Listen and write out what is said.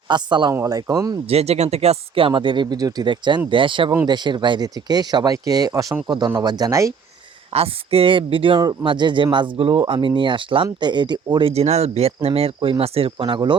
আসসালামু আলাইকুম। যে যেখান থেকে আজকে আমাদের এই ভিডিওটি দেখছেন, দেশ এবং দেশের বাইরে থেকে সবাইকে অসংখ্য ধন্যবাদ জানাই। আজকে ভিডিওর মাঝে যে মাছগুলো আমি নিয়ে আসলাম, তো এটি অরিজিনাল ভিয়েতনামের কই মাছের পোনাগুলো।